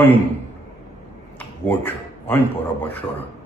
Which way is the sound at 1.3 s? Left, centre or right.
Centre.